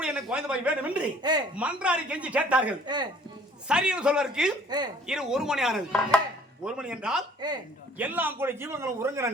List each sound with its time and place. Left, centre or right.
0.0 s speech: centre
1.2 s a man's voice: centre
1.5 s speech: centre
2.8 s speech: centre
3.7 s speech: centre
7.4 s a man's voice: centre
7.9 s a man's voice: centre